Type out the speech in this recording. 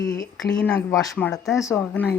ಕ್ಲೀನಾಗಿ ವಾಶ್ ಮಾಡುತ್ತೆ. ಸೊ ಅದನ್ನು.